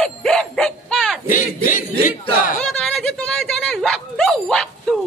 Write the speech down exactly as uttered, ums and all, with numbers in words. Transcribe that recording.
ধিক ধিক্কার, ধিক ধিক ধিক্কার। মমতা ব্যানার্জি তোমায় জানাই ওয়াক্তু ওয়াক্তু।